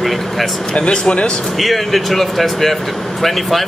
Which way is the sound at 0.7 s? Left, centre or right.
Left.